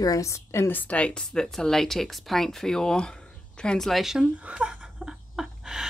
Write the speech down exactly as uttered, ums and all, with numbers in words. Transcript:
You're in, in the States, that's a latex paint for your translation.